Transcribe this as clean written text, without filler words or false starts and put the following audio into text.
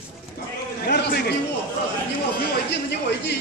Гард прыгай. В него, иди на него, иди.